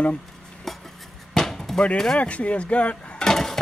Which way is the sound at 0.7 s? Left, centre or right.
Centre.